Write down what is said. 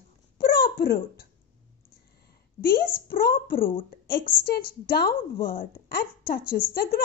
Prop root. These prop root extend downward and touches the ground.